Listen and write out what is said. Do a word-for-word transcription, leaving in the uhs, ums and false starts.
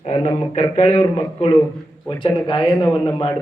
ನಮ್ಮ ಕರ್ಕಾಳಿಯವ್ರ ಮಕ್ಕಳು ವಚನ ಗಾಯನವನ್ನು ಮಾಡಿ.